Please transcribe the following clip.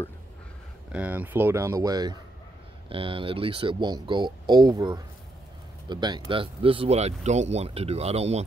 And flow down the way, and at least it won't go over the bank. This is what I don't want it to do. I don't want